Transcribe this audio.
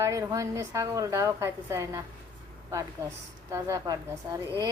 বাড়ির হয়নি ছাগলটাও খাইতে চায় না পাট গাছ, তাজা পাট গাছ। আর।